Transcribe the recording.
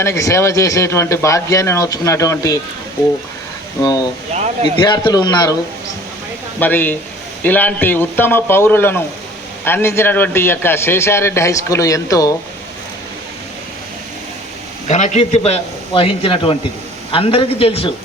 సేవ చేసేటువంటి భాగ్యాన్ని నోచుకున్నటువంటి విద్యార్థులు ఉన్నారు. మరి ఇలాంటి ఉత్తమ పౌరులను అందించినటువంటి ఈ యొక్క శేషారెడ్డి హై స్కూలు ఎంతో ఘనకీర్తి వహించినటువంటిది అందరికీ తెలుసు.